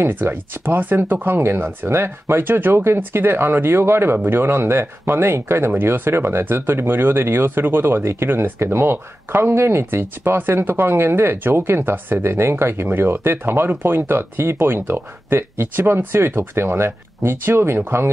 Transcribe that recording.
率が1%還元なんですよね。まあ一応条件付きで、利用があれば無料なんで、まあ年1回でも利用すればね、ずっと無料で利用することができるんですけども、還元率1%還元で条件達成で年会費無料で、貯まるポイントは T ポイント。で、一番強い特典はね、日曜日の還元